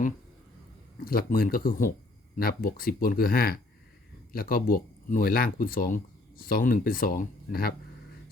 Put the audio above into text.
หลักหมื่นก็คือ6นะครับบวก10บนคือ 5 แล้วก็บวกหน่วยล่างคูณ 2 2 1 เป็น 2 นะครับ